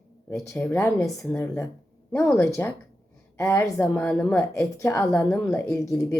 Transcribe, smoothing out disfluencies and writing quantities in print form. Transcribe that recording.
ve çevremle sınırlı. Ne olacak? Eğer zamanımı etki alanımla ilgili bir